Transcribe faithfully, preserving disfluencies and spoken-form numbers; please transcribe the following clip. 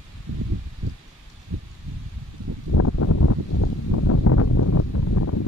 (no speech)